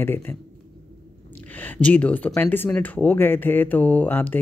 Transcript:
देते हैं। जी दोस्तों, 35 मिनट हो गए थे, तो आप देख।